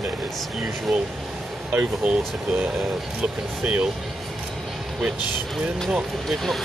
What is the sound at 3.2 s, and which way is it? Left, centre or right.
Speech, centre.